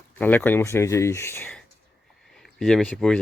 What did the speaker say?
Daleko nie muszę nigdzie iść. Widzimy się później.